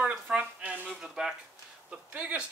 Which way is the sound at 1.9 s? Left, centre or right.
Centre.